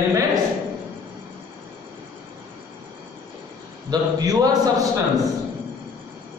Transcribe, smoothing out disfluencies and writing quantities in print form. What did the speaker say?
Elements, the pure substance.